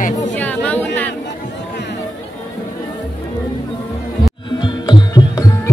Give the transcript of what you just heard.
Ya, mau ntar.